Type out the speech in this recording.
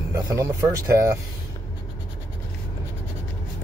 Nothing on the first half.